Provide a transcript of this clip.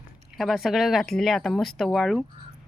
ह्या बा सगळं घातलेलं आहे आता मस्त वाळू.